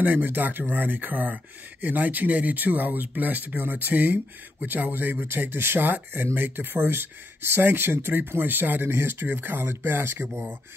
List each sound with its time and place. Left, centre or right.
0.0 s speech: right